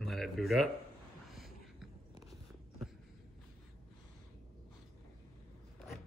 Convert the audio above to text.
Let it boot up.